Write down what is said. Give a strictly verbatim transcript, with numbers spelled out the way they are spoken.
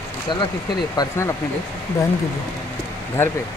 चलो, किसके लिए? पर्सनल अपने लिए? बहन के लिए। घर पे।